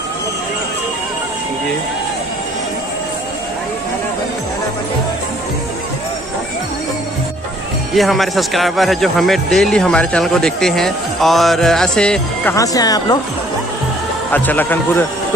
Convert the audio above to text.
ये हमारे सब्सक्राइबर है जो हमें डेली हमारे चैनल को देखते हैं। और ऐसे कहाँ से आए आप लोग? अच्छा, लखनपुर।